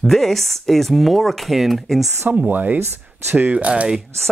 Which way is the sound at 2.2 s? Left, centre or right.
Right.